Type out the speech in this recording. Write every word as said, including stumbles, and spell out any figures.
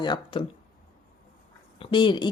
Yaptım. bir,